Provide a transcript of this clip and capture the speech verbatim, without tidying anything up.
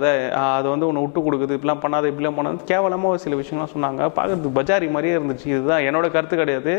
அது வந்து உன்னை விட்டு கொடுக்குது, இப்படிலாம் பண்ணாத, இப்படிலாம் பண்ணாத, கேவலமாக ஒரு சில விஷயங்கள்லாம் சொன்னாங்க. பார்க்கறதுக்கு பஜாரி மாதிரியே இருந்துச்சு. இதுதான் என்னோட கருத்து கிடையாது.